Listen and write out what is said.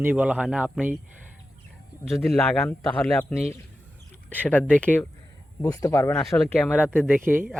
বলা হয় না, আপনি যদি লাগান তাহলে আপনি সেটা দেখে বুঝতে পারবেন। আসলে ক্যামেরাতে দেখে।